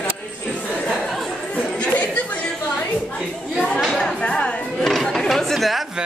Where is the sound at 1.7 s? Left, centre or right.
Left.